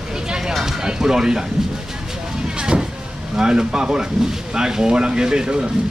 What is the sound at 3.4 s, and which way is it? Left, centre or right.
Speech, centre.